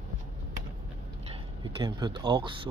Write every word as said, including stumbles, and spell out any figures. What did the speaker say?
You can put aux.